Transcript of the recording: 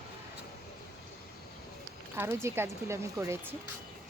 আরও যে কাজগুলো আমি করেছি।